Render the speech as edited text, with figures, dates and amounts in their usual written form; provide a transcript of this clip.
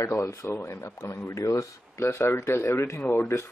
Also in upcoming videos. Plus I will tell everything about this.